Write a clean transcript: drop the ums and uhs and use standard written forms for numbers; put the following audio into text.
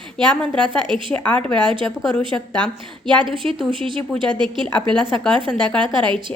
या मंत्राचा 108 वेळा जप करू शकता. या दिवशी तुळशीची पूजा देखील आपल्याला सकाळ संध्याकाळ करायची.